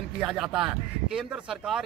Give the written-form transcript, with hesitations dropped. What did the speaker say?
किया जाता है। केंद्र सरकार।